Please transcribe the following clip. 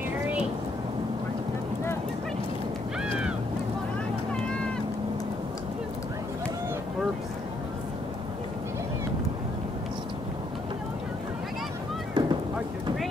Mary. Burps.